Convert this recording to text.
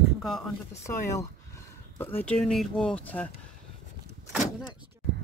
Can go under the soil, but they do need water. So the next.